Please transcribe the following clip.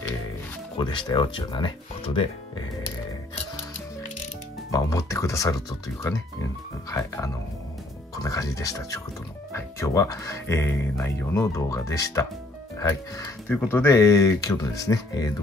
こうでしたよ、っていうようなね、ことで、まあ思ってくださるとというかね、うん、はい、こんな感じでした、ということの、はい、今日は、内容の動画でした。はい。ということで、今日のですね、